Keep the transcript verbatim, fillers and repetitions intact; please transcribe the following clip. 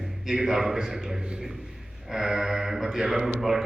ಈಗ ಧಾರವಾಡಕ್ಕೆ ಸೆಟ್ಲ್ ಆಗಿದ್ದೀನಿ. ಮತ್ತು ಎಲ್ಲರೂ ಭಾಳ.